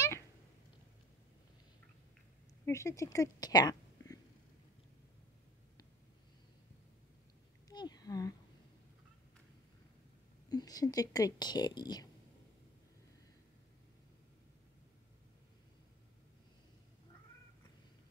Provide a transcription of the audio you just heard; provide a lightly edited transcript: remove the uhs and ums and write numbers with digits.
You're such a good cat. Yeah. You're such a good kitty.